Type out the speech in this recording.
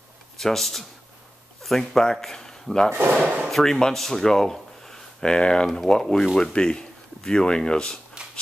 Just think back not 3 months ago and what we would be viewing as